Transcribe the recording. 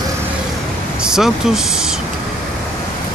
Santos.